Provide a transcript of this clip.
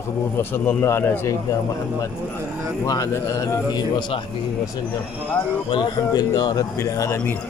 وصلى الله على سيدنا محمد وعلى آله وصحبه وسلم، والحمد لله رب العالمين.